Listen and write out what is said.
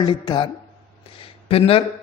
அளித்தான். பின்னர்